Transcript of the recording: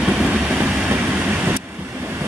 (no speech)